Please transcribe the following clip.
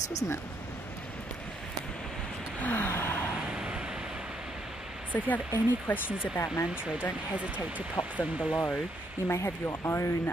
Wasn't it? So if you have any questions about mantra, don't hesitate to pop them below. You may have your own.